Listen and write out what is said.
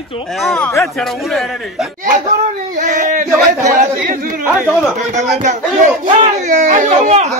E cɛrɔngolo yɛrɛ de. Ye.